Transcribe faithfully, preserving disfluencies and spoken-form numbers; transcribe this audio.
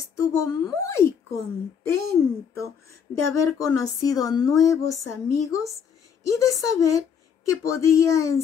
Estuvo muy contento de haber conocido nuevos amigos y de saber que podía